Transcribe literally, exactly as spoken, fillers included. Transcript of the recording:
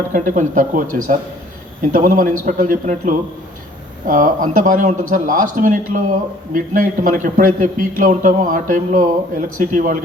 కంటే కొంచెం తక్కువ వచ్చాయి సార్. ఇంతకుముందు మన ఇన్స్పెక్టర్ చెప్పినట్లు ఆ, అంత బాగానే ఉంటుంది సార్. లాస్ట్ మినిట్లో మిడ్ నైట్ మనకి ఎప్పుడైతే పీక్లో ఉంటామో ఆ టైంలో ఎలక్ట్రిసిటీ వాళ్ళు.